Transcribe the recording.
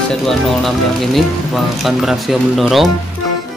C206 yang ini apakah akan berhasil mendorong.